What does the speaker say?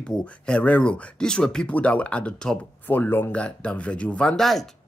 Herrero. These were people that were at the top for longer than Virgil van Dijk.